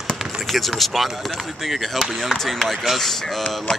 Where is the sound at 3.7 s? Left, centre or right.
Left.